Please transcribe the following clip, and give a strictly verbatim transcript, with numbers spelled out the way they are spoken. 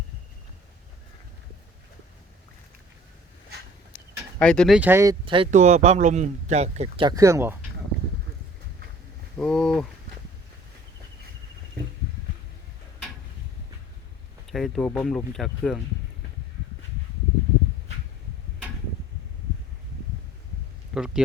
ไอ้ตัวนี้ใช้ใช้ตัวปั๊มลมจากจากเครื่องบ่ โอ้ ใช้ตัวปั๊มลมจากเครื่อง รถเกี่ยว